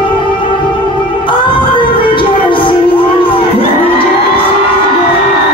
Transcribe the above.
All that we jealousy.